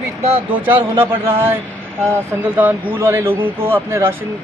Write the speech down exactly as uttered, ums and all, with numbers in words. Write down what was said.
इतना दो चार होना पड़ रहा है संगलदान गूल वाले लोगों को अपने राशन।